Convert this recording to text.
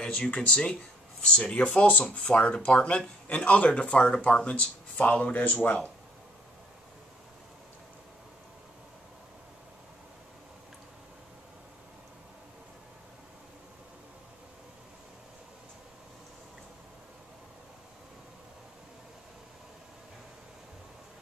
As you can see, City of Folsom Fire Department and other fire departments followed as well.